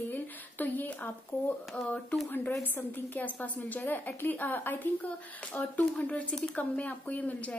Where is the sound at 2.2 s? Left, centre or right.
Left.